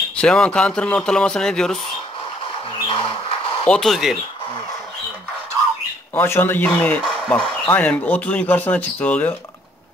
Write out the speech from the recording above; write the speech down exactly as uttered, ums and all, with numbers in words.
Süleyman, Counter'ın ortalamasına ne diyoruz? otuz diyelim. Ama şu anda yirmi, bak aynen otuzun yukarısına çıktı oluyor.